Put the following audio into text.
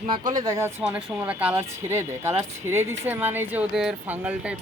না করলে দেখা যাচ্ছে অনেক সময় ওরা কালার ছেড়ে দেয়। কালার ছেড়ে দিছে মানে যে ওদের ফাঙ্গাল টাইপ।